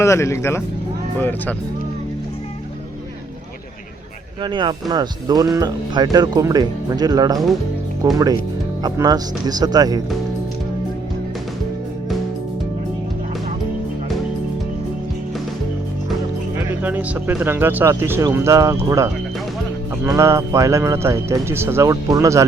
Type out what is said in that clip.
झालेली का त्याला? बरं, चालेल. ठिकाणी आपणास दोन फायटर कोंबडे म्हणजे लढाऊ कोंबडे आपणास दिसत आहेत. या ठिकाणी सफेद रंगाचा अतिशय उमदा घोडा आपणाला पाहायला मिळत आहे. त्यांची सजावट पूर्ण झाली.